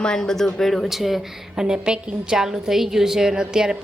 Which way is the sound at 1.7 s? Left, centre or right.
Right.